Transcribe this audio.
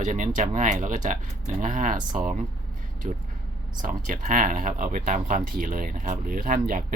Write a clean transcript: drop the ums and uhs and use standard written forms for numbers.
จะเน้นจำง่ายเราก็จะ 152.275 นะครับ เอาไปตามความถี่เลยนะครับ หรือท่านอยากเป็น